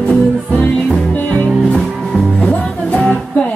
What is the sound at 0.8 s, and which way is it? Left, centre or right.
Music, centre.